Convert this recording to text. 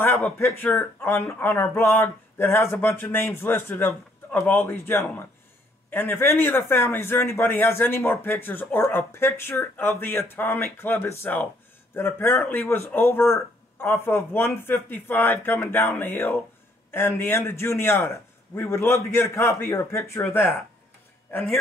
Have a picture on our blog that has a bunch of names listed of all these gentlemen. And if any of the families or anybody has any more pictures or a picture of the Atomic Club itself that apparently was over off of 155 coming down the hill and the end of Juniata, we would love to get a copy or a picture of that. And here.